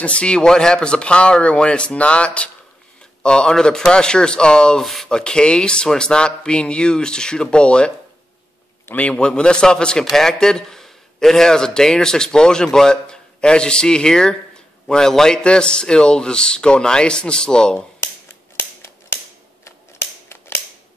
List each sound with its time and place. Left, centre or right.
0.0 s a man's voice: centre
4.8 s speech: centre
5.1 s a man's voice: centre
8.9 s a man's voice: centre
17.7 s scissors: left